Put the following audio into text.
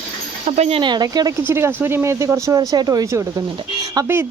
അപ്പം ഞാൻ ഇടയ്ക്കിടയ്ക്ക് ഇച്ചിരി കസൂരി മേത്തി കുറച്ച് കുറച്ചായിട്ട് ഒഴിച്ചു കൊടുക്കുന്നുണ്ട്. അപ്പോൾ.